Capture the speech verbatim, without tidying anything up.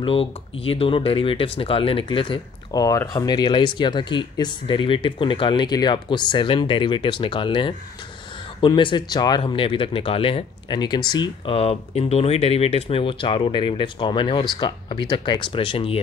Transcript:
लोग ये दोनों डेरिवेटिव्स निकालने निकले थे और हमने रियलाइज़ किया था कि इस डेरिवेटिव को निकालने के लिए आपको सेवन डेरिवेटिव्स निकालने हैं। उनमें से चार हमने अभी तक निकाले हैं and you can see in दोनों ही डेरिवेटिव्स में वो चारों डेरिवेटिव्स कॉमन है और उसका अभी तक का एक्सप्रेशन ये।